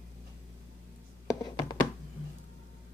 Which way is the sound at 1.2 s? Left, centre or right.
Centre.